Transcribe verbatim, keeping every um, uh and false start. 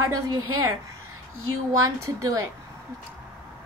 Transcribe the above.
Of your hair you want to do it.